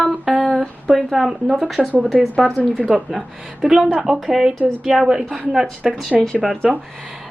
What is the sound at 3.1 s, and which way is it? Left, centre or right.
A woman's voice, centre.